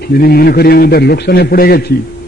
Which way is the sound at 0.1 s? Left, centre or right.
Left.